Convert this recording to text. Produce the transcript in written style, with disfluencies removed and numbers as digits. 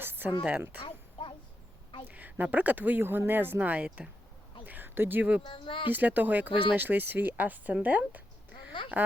Асцендент. Наприклад, ви його не знаєте. Тоді ви, після того, як ви знайшли свій асцендент,